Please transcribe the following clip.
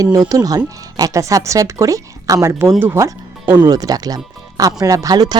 নতুন হন একটা সাবস্ক্রাইব করে আমার বন্ধু হওয়ার অনুরোধ রাখলাম। আপনারা ভালো।